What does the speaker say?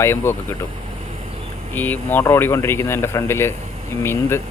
വയമ്പും ഒക്കെ കിട്ടും. ഈ മോട്ടോർ ഓടിക്കൊണ്ടിരിക്കുന്നതിന്റെ ഫ്രണ്ടിൽ മിന്ത്.